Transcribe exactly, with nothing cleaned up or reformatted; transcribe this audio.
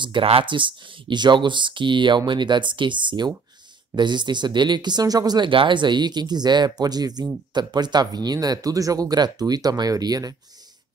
Grátis e jogos que a humanidade esqueceu da existência dele, que são jogos legais aí, quem quiser pode vir, tá, pode tá vindo, é tudo jogo gratuito a maioria, né?